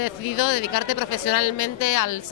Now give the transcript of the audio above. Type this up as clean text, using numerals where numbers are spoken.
Decidido dedicarte profesionalmente al